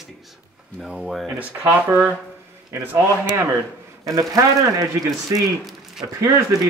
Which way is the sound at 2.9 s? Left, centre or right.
Right.